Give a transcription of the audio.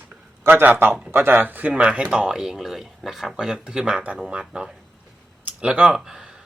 ก็จะขึ้นมาให้ต่อเองเลยนะครับ ก็จะขึ้นมาอัตโนมัติเนาะ แล้วก็